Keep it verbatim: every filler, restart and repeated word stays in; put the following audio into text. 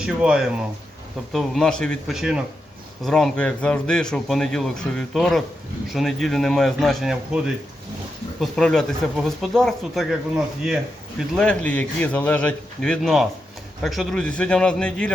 Відпочиваємо. Тобто в наш відпочинок зранку, як завжди, що в понеділок, що вівторок, що неділю, не має значення, входить посправлятися по господарству, так як у нас є підлеглі, які залежать від нас. Так що, друзі, сьогодні у нас неділя.